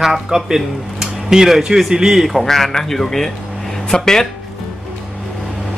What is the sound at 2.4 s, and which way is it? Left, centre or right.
Speech, centre.